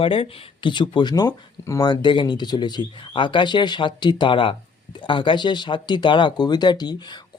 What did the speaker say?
কিছু প্রশ্ন দেখে নিতে চলেছি। আকাশের সাতটি তারা, আকাশের সাতটি তারা কবিতাটি।